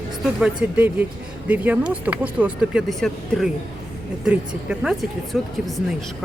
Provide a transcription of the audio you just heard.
129,90, коштувало 153,30, 15% знижка.